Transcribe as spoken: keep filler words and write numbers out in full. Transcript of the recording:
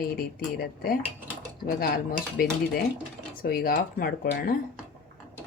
ಈ ರೀತಿ ಇರುತ್ತೆ. ಇವಾಗ ಆಲ್ಮೋಸ್ಟ್ ಬೆಂದಿದೆ. ಸೊ ಈಗ ಆಫ್ ಮಾಡ್ಕೊಳ್ಳೋಣ.